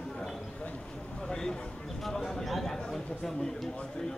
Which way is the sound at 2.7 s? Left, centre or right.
Centre.